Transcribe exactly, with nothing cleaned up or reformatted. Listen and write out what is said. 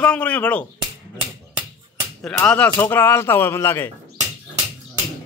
काम करो भेड़ो आधा छोकरा आलता હોય મને લાગે.